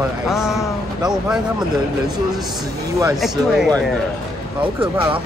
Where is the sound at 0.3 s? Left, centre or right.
Centre.